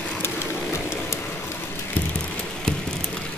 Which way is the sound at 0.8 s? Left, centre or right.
Left.